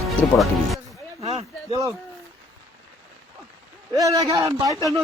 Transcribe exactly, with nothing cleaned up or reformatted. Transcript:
Tripura TV. হ্যাঁ, চলো। এ দেখেন ভাইটা।